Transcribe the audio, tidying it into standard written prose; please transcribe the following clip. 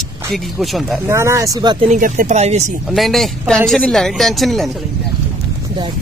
की की कुछ होता है। ना ना, ऐसी बातें नहीं करते, प्राइवेसी। नहीं नहीं, टेंशन नहीं लेनी, टेंशन नहीं लेनी।